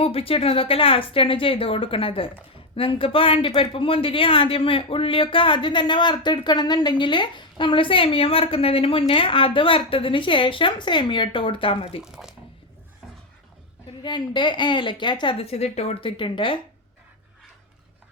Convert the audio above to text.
മൂപ്പിച്ചിടുന്നതൊക്കെ ലാസ്റ്റാണ് ചെയ്ത് കൊടുക്കണത്. നിങ്ങൾക്കിപ്പോൾ അണ്ടിപ്പരിപ്പ് മുന്തിരി ആദ്യം ഉള്ളിയൊക്കെ ആദ്യം തന്നെ വറുത്തെടുക്കണം എന്നുണ്ടെങ്കിൽ നമ്മൾ സേമിയ വറുക്കുന്നതിന് മുന്നേ അത് വറുത്തതിന് ശേഷം സേമിയ ഇട്ട് കൊടുത്താൽ മതി. ഒരു 2 ഏലക്ക ചതച്ചത് ഇട്ട് കൊടുത്തിട്ടുണ്ട്.